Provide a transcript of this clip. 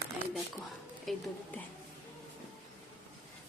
এই দেখো, এই দড়িতে।